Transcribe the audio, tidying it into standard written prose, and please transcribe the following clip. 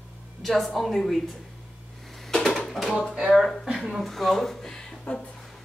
Just only with hot air, not cold, but.